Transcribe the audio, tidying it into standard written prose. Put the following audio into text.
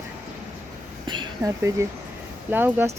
তারপরে যে লাউ গাছ।